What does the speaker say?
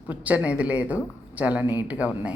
పుచ్చు అనేది లేదు, చాలా నీట్గా ఉన్నాయి.